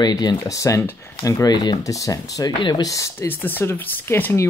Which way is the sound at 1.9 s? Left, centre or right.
Left.